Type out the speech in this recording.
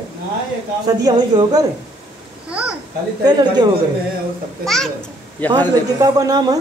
सदिया हुई जो होकर? हाँ। कै लड़के हो गए? पाँच लड़के। का नाम है?